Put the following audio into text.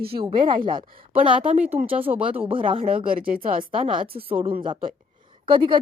उभे राहिलात, पण आता मी तुमच्यासोबत उभं राहणं गरजेचं असतानाच सोडून जातोय. कधी कधी.